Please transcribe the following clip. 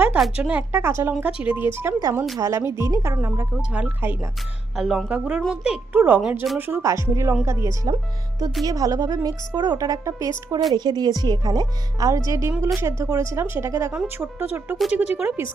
তার জন্য একটা কাঁচা লঙ্কা চিড়ে দিয়েছিলাম, তেমন ঝাল আমি দিইনি কারণ আমরা কেউ ঝাল খাই না। আর লঙ্কা গুঁড়োর মধ্যে একটু রঙের জন্য শুধু কাশ্মীরি লঙ্কা দিয়েছিলাম। তো দিয়ে ভালোভাবে মিক্স করে ওটার একটা পেস্ট করে রেখে দিয়েছি এখানে। আর যে ডিমগুলো সেদ্ধ করেছিলাম সেটাকে দেখো আমি ছোট্ট ছোট্ট কুচি কুচি করে পিস।